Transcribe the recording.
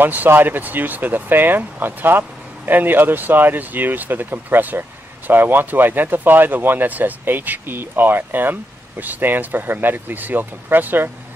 One side of it's used for the fan on top, and the other side is used for the compressor. So I want to identify the one that says HERM, which stands for hermetically sealed compressor.